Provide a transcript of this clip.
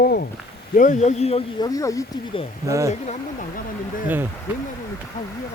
여기가 이 집이래. 나는 여기는 한 번도 안 가봤는데 옛날에는 다 위에.